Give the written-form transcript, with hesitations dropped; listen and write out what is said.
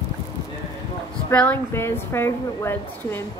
Spelling Bear's favorite words to him.